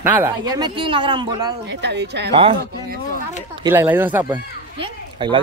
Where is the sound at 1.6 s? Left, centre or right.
Right.